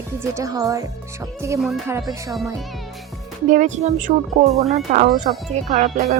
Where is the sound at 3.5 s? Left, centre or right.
Right.